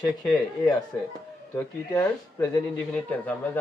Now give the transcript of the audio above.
শেখে, এ আছে। তো কি tense? Present indefinite tense. আমরা।